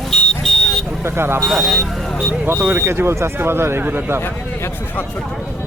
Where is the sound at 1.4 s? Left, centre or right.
Centre.